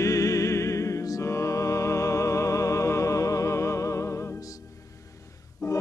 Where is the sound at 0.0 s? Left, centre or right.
Left.